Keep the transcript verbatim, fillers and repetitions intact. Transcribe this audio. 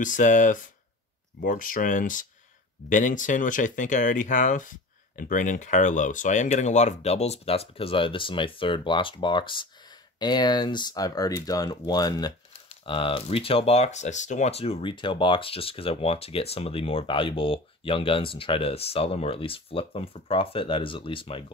Gusev, Borgstrand, Binnington, which I think I already have, and Brandon Carlo. So I am getting a lot of doubles, but that's because I, this is my third blaster box, and I've already done one uh, retail box. I still want to do a retail box just because I want to get some of the more valuable Young Guns and try to sell them or at least flip them for profit. That is at least my goal.